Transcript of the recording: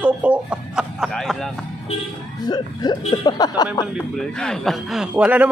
Ko po. Kain lang. Sa may man libre, kain lang. Wala naman.